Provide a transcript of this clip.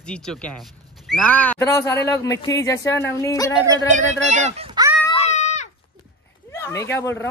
जीत चुके हैं ना। इधर आओ सारे लोग, मिट्टी जशन अवनी इधर इधर इधर इधर इधर। मैं क्या बोल रहा हूँ?